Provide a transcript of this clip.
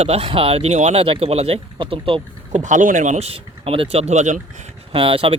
আর যিনি ওনার যাকে বলা যায়, অত্যন্ত খুব ভালো মনের মানুষ, আমাদের শ্রদ্ধাভাজন সাবেক।